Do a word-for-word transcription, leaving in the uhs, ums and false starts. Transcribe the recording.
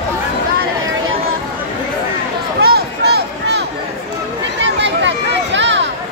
Got it, Ariella. Throw, throw, throw. Take that leg back. Good job.